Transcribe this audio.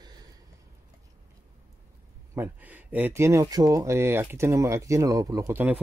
Bueno, tiene 8, aquí tiene los botones.